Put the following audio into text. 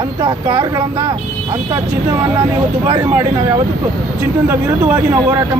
ಅಂತಹ ಕಾರ್ಗಳನ್ನು, ಅಂಥ ಚಿನ್ನವನ್ನು ನೀವು ದುಬಾರಿ ಮಾಡಿ ನಾವು ಯಾವತ್ತಕ್ಕೂ ಚಿನ್ನದ ವಿರುದ್ಧವಾಗಿ ನಾವು ಹೋರಾಟ.